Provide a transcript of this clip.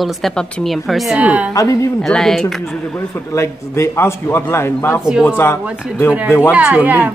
Will step up to me in person. Yeah. I mean, even job interviews, when you're going for, like, they ask you online, What's your Twitter? They want your link.